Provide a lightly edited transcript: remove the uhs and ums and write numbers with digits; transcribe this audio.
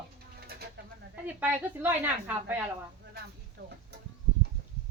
ถ้าสิไปก็สิลอยน้ำข้ามไปอะหรอวะ เพื่อลำอีโส